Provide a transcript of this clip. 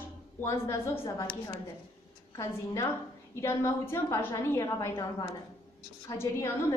ու անձնազոհ զաւակի հանդէպ, քանզի նա իր անմահութեամբ արժանի եղաւ այդ անուանը։ Քաջերի անունը։